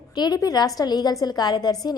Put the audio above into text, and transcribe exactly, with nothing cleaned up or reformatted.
TDP రాష్ట్ర legal cell కార్యదర్శి.